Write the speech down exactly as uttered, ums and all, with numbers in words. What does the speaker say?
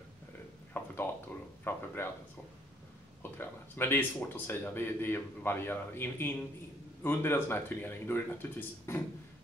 Framför dator och framför brädor så, och tränar. Men det är svårt att säga, det, det varierar. In, in, under en sån här turnering då är det naturligtvis.